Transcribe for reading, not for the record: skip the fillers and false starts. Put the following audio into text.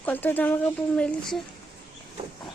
কত জামা কাপড় মেলেছে।